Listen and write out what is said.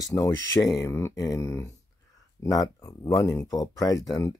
No shame in not running for president.